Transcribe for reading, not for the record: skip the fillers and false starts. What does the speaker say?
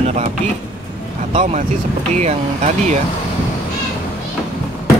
Rapi atau masih seperti yang tadi ya.